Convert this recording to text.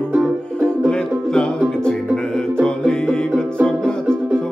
Lätta ditt sinne, ta livet så glatt.